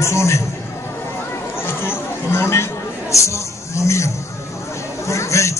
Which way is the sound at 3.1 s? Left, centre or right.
Left.